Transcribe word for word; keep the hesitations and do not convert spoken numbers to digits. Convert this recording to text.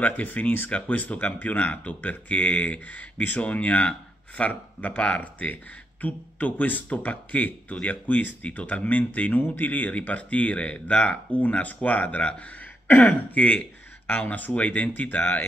Che finisca questo campionato, perché bisogna far da parte tutto questo pacchetto di acquisti totalmente inutili, ripartire da una squadra che ha una sua identità.